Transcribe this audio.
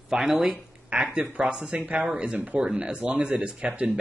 Finally, active processing power is important as long as it is kept in